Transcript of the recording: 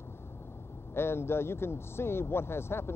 And you can see what has happened.